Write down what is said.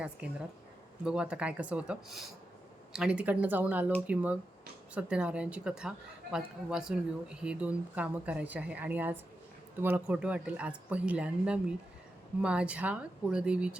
आज केंद्रात. बघू आता काय कसं होतं. आणि तिकडनं जाऊन आलो की मग सत्यनारायणची कथा वाचून घेऊ. हे दोन कामं करायचे आहे. आणि आज तुम्हाला खोटं वाटेल, आज पहिल्यांदा मी माझ्या कुळदेवीच्या.